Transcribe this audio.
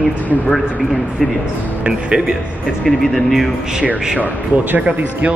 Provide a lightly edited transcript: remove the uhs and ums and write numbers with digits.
Need to convert it to be amphibious. Amphibious? It's going to be the new Share Shark. Well, check out these gill